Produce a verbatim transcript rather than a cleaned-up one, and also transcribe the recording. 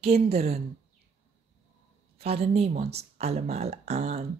Kinderen. Vader, neem ons allemaal aan.